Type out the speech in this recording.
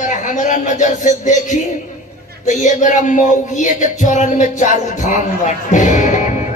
हमारा नजर से देखी तो ये मेरा मौगिए के चरण में चारू धाम बाटे।